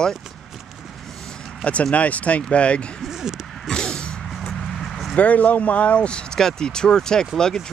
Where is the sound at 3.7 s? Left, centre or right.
Centre.